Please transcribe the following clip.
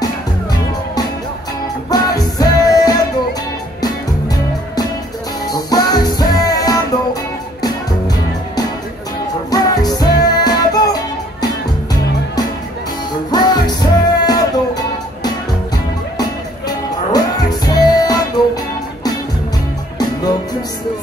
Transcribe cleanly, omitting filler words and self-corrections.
Roxanne, Roxanne, Roxanne, Roxanne, Roxanne, love.